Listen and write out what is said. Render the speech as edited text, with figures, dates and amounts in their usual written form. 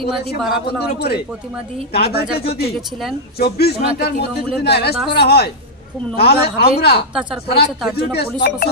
প্রতিমাদি বারাতলা অঞ্চলের প্রতিমাদি তাদেরকে যদি 24 ঘন্টার মধ্যে যদি না অ্যারেস্ট করা হয়, খুব নোংরাভাবে অত্যাচার করেছে, তার জন্য পুলিশ।